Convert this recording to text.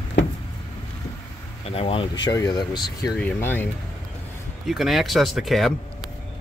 And I wanted to show you that with security in mind, you can access the cab.